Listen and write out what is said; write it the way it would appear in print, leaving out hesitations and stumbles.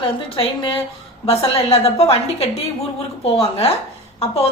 வந்து ட்ரெயின் பஸ்ஸெல்லாம் இல்லாதப்போ வண்டி கட்டி ஊர் ஊருக்கு போவாங்க. அப்போ.